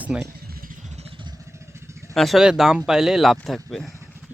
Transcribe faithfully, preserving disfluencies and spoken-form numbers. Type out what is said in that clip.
নাই। আসলে দাম পাইলে লাভ থাকবে।